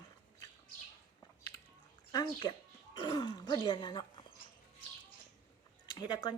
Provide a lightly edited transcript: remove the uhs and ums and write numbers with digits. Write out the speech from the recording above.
อันเก็บ พอเดือนแล้วเนาะ เฮ็ดแต่ก่อน